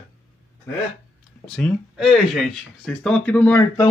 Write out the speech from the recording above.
Né? Sim. Ei, gente, vocês estão aqui no Nortão.